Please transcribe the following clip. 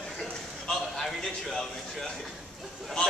Oh, I mean, true element, true. Oh.